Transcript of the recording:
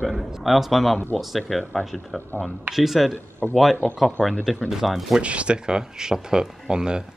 I asked my mum what sticker I should put on. She said a white or copper in the different design. Which sticker should I put on the